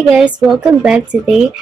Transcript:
Hey guys, welcome back. Today